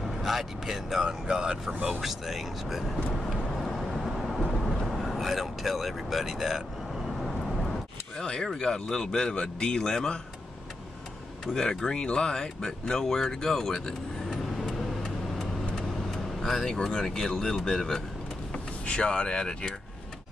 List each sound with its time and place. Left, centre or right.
0.0 s speech: centre
2.0 s speech: centre
3.1 s vehicle: centre
8.2 s speech: centre
11.4 s speech: centre
14.8 s vehicle: centre
16.3 s speech: centre
18.5 s speech: left